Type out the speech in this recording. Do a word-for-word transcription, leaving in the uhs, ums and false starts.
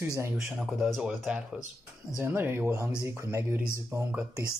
Szűzen jussanak oda az oltárhoz. Ez olyan nagyon jól hangzik, hogy megőrizzük magunkat tisztán.